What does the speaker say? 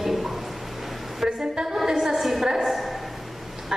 México. Presentándote esas cifras,